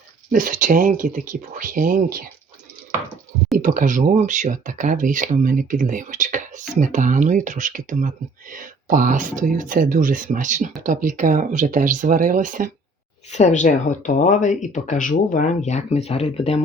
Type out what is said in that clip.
Височенькі, такі пухенькі. І покажу вам, що така вийшла в мене підливочка з сметаною, трошки томатною пастою. Це дуже смачно. Картопелька вже теж зварилася. Це вже готове, і покажу вам, як ми зараз будемо.